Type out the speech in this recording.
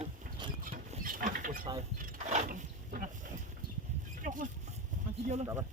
กดใส่ ยกเลย มาทีเดียวเลย